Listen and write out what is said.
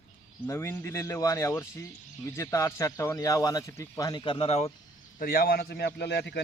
नवीन दिलेले वाण यावर्षी विजेता 858 या वाणाचे पीक पाहणी करणार आहोत. तर या वाणाचं मी आपल्याला या ठिकाणी.